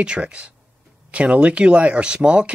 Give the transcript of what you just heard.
Matrix. Canaliculi are small